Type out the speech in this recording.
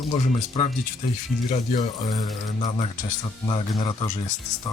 Możemy sprawdzić w tej chwili radio na generatorze jest 100.